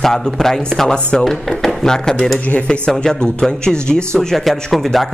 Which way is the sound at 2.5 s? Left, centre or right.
Centre.